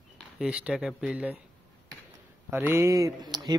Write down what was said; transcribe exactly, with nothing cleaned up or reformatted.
हे stack आहे प्लेला आहे. अरे हे.